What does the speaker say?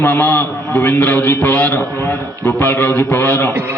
मामा गोविंदरावजी पवार, गोपाळरावजी पवार.